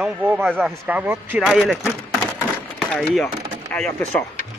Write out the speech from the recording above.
Não vou mais arriscar, vou tirar ele aqui. Aí, ó. Aí, ó, pessoal.